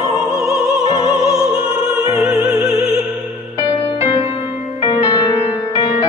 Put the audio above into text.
(no speech)